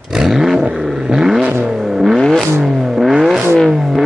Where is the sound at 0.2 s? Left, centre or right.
Centre.